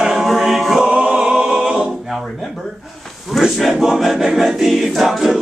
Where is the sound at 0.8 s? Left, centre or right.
Right.